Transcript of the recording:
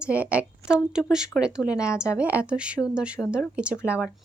যে একদম টুপুস করে তুলে নেওয়া যাবে, এত সুন্দর সুন্দর কিছু ফ্লাওয়ার।